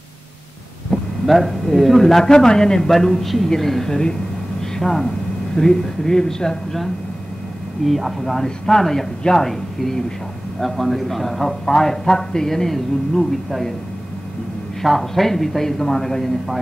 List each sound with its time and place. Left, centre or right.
1.2 s a man's voice: centre
2.9 s a man's voice: centre
7.8 s a man's voice: centre
8.5 s a man's voice: centre
14.8 s a man's voice: centre